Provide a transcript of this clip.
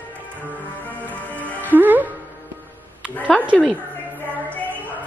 Talk to me.